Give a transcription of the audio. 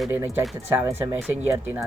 Rin nagchat-chat sa akin sa Messenger.